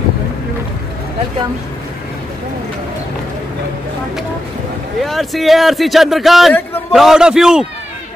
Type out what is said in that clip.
Welcome. ARC Chandrakant, proud of you.